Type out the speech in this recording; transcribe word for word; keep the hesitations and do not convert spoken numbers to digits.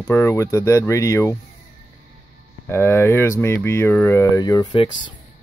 With the dead radio. Uh, here's maybe your uh, your fix.